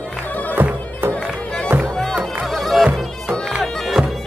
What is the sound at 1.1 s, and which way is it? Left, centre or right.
Music, centre.